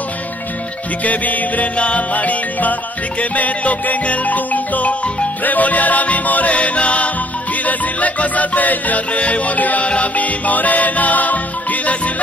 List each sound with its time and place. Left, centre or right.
1.0 s music: left